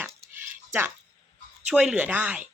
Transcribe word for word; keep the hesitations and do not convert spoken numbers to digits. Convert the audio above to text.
จะ ช่วยเหลือได้